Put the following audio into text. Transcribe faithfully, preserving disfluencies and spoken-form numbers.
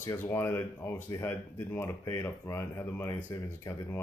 He has wanted, obviously had didn't want to pay it up front, had the money in savings account, didn't want.